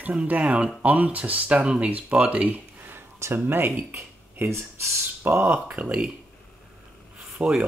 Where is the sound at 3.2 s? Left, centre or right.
Right.